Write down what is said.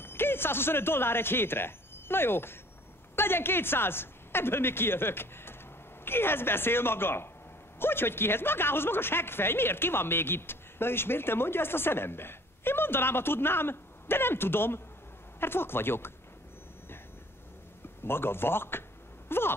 225 dollár egy hétre. Na jó, legyen 200. Ebből még kijövök. Kihez beszél maga? Hogy, hogy kihez? Magához, maga seggfej. Miért? Ki van még itt? Na és miért nem mondja ezt a szemembe? Én mondanám, ha tudnám, de nem tudom, mert vak vagyok. Maga vak? Vak.